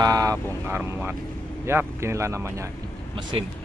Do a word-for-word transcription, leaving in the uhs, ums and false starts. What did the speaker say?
Bongkar muat. Ya, beginilah namanya mesin.